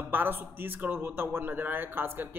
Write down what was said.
1230 करोड़ होता हुआ नजर आया। खास करके।